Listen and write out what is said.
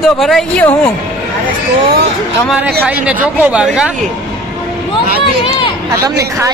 તો ભરાઈ ગયો હું. તમારે ખાઈને ચોકોબાર કા? આ તમને ખાઈ.